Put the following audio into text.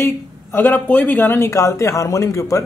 अगर आप कोई भी गाना निकालते हैं हारमोनियम के ऊपर।